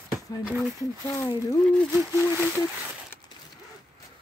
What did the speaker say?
Find out what's inside. Ooh, what is it?